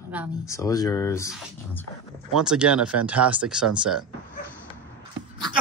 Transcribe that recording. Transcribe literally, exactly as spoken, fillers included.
About me. So is yours. Once again, a fantastic sunset.